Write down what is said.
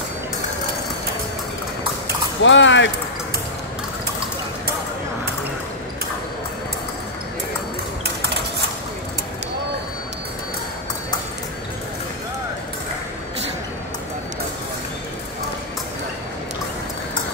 5.